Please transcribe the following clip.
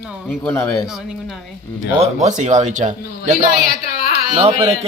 No. Ninguna vez. No, ninguna vez. Vos sí, bicha. No, yo no había trabajado. No, pero es que